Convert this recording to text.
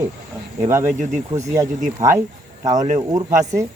এভাবে যদি খুঁজিয়া যদি পাই, তাহলে ওর পাশে।